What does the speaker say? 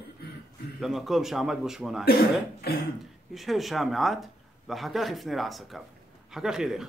למקום שעמד בו 18, ישהה שם מעט, ואחר כך יפנה לעסקיו. אחר כך ילך.